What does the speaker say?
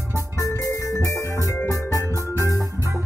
(no speech)